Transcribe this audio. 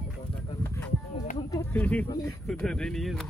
Udah ada ini.